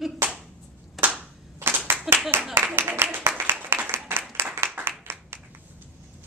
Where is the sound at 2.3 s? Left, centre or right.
Right.